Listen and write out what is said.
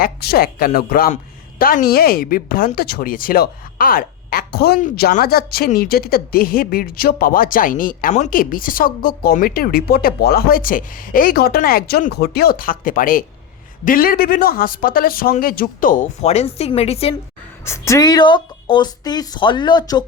151 গ্রাম। তা নিয়েই বিভ্রান্ত ছড়িয়েছিল। আর এখন জানা যাচ্ছে নির্যাতিতা দেহে বীর্য পাওয়া যায়নি। এমনকি বিশেষজ্ঞ কমিটির রিপোর্টে বলা হয়েছে এই ঘটনা একজন ঘটিয়েও থাকতে পারে। দিল্লির বিভিন্ন হাসপাতালের সঙ্গে যুক্ত ফরেন্সিক মেডিসিন, স্ত্রীরোগ, অস্থি শল্য।